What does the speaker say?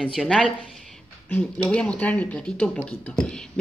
Lo voy a mostrar en el platito un poquito.